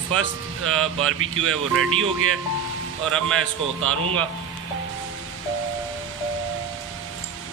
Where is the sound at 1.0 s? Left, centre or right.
Right.